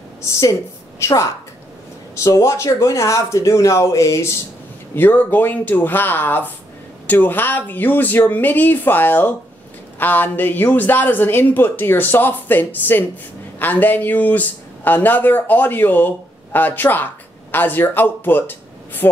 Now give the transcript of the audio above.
synth track. So what you're going to have to do now is you're going to have use your MIDI file and use that as an input to your SoftSynth, and then use another audio track as your output.